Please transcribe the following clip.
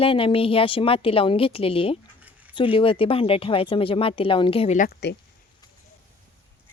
ना मी ही अशी माती लावून घेतलेली आहे. चुलीवरती भांडं ठेवायचं म्हणजे माती लावून घ्यावी लागते.